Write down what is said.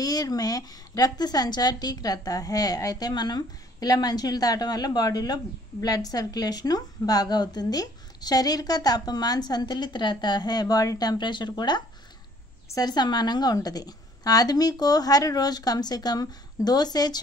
शरीर में रक्त संचार ठीक रहता है. అయితే మనం ఇలా మంచినీళ్ళు తాగటం వల్ల బాడీలో బ్లడ్ సర్క్యులేషను బాగా అవుతుంది. శరీర్ కా తాపమాన్ సంతులిత रहता है. బాడీ టెంపరేచర్ కూడా సరి సమానంగా ఉంటుంది. ఆద్మీ को हर रोज कम से कम 2 से